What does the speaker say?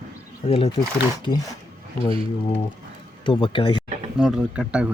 ಅದೆಲ್ಲ ಕುರಿ ಅಕ್ಕಿ. ಅಯ್ಯೋ, ತುಂಬ ಕೆಳಗೆ ನೋಡ್ರಿ, ಕಟ್ಟಾಗಿ.